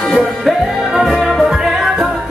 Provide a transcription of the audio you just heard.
You're never, ever, ever.